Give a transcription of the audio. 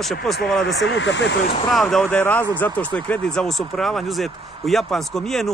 Poslovala da se Luka Petrović pravdao da je razlog zato što je kredit za ovo sumporavanje uzet u japanskom jenu.